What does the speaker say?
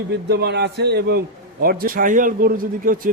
বিদ্যমান আছে এবং অরিজিনাল শাহিওয়াল গরু যদি কেউ।